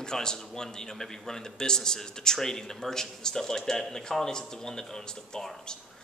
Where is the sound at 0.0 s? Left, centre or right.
Centre.